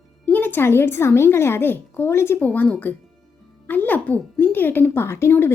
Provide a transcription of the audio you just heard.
ഇങ്ങനെ ചളിയടിച്ച് സമയം കളയാതെ കോളേജിൽ പോവാൻ നോക്ക്. അല്ല അപ്പു, നിന്റെ ഏട്ടന് പാട്ടിനോട്.